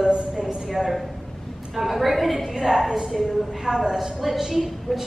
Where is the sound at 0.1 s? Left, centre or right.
Right.